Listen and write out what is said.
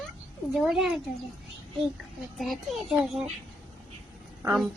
জোড়া জোড়া এই কথাতে জোড়া। আম।